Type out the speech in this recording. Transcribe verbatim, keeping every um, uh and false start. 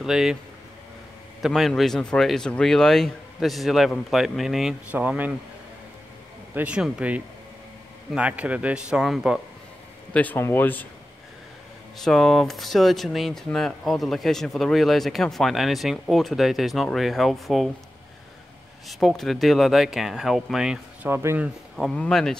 The main reason for it is a relay. This is eleven plate Mini, so I mean, they shouldn't be knackered at this time, but this one was. So I've searched on the internet, all the location for the relays, I can't find anything. Autodata is not really helpful. Spoke to the dealer, they can't help me. So I've been, I managed.